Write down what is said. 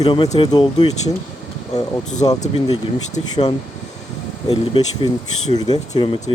Kilometre dolduğu için 36 binde girmiştik. Şu an 55 bin küsürde kilometre.